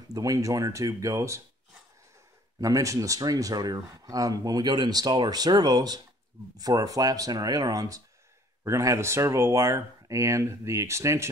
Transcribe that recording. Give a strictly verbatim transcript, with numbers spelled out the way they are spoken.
The wing joiner tube goes. And I mentioned the strings earlier. Um, when we go to install our servos for our flaps and our ailerons, we're gonna have the servo wire and the extension.